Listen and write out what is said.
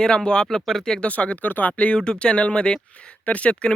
रामभाऊ आपलं परत एकदा स्वागत करतो आपल्या यूट्यूब चॅनलमध्ये. तर शेतकरी.